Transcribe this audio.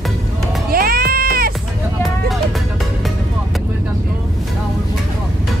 Yes! Welcome to Iloilo po. And welcome to Dahol po.